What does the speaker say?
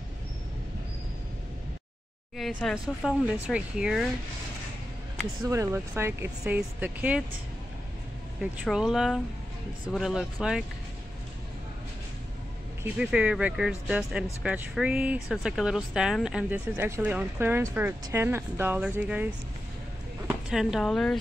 Guys, I also found this right here. This is what it looks like. It says the kit, Victrola. This is what it looks like. Keep your favorite records dust and scratch free. So it's like a little stand, and this is actually on clearance for $10, you guys. $10.